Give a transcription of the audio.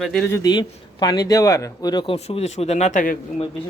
আপনাদের যদি পানি দেওয়ার ওই রকম সুবিধা না থাকে, বিশেষ।